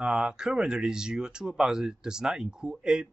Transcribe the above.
Currently, your toolbox does not include